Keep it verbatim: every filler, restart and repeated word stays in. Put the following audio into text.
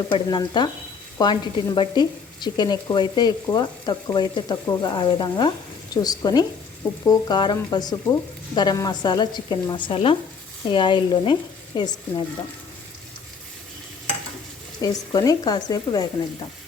పడినంత క్వాంటిటీని బట్టి చికెన్ ఎక్కువైతే ఎక్కువ, తక్కువైతే తక్కువగా ఆ విధంగా చూసుకొని ఉప్పు, కారం, పసుపు, గరం మసాలా, చికెన్ మసాలా ఈ ఆయిల్లోనే వేసుకునేద్దాం. వేసుకొని కాసేపు వేగనిద్దాం.